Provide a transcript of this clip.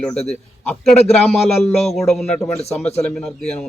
ఉంటుంది. అక్కడ గ్రామాలలో కూడా ఉన్నటువంటి సమస్యల మీద.